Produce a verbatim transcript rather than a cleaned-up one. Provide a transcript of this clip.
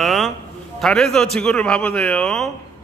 달에서 지구를 봐보세요.